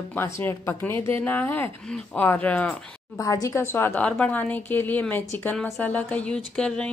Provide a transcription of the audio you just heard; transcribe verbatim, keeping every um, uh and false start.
पाँच मिनट पकने देना है। और भाजी का स्वाद और बढ़ाने के लिए मैं चिकन मसाला का यूज कर रही हूँ।